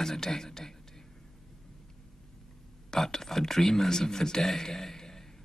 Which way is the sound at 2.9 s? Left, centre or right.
Centre.